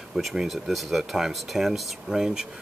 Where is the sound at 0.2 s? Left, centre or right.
Centre.